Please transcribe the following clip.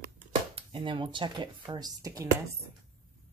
And then we'll check it for stickiness.